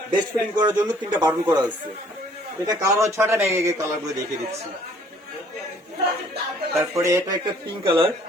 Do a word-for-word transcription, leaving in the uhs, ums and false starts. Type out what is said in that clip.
Breast feeding করার জন্য তিনটা বাটন করা আছে। এটা কালার হয় ছয়টা, আমি একে একে কালার গুলো দেখিয়ে দিচ্ছি। তারপরে এটা একটা পিঙ্ক কালার।